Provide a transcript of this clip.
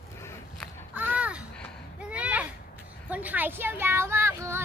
เป็นไงคนถ่ายเขี้ยวยาวมากเลย